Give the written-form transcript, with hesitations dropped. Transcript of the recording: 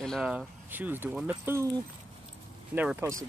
And she was doing the food. Never posted.